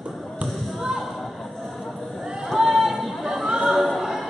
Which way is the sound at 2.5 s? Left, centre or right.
Centre.